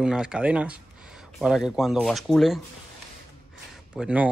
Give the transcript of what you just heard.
Unas cadenas para que cuando bascule, pues no.